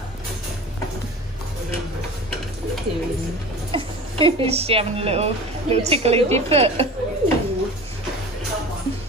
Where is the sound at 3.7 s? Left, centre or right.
Centre.